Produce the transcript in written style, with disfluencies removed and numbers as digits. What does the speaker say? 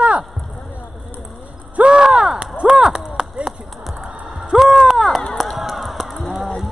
좋아! 좋아! 좋아!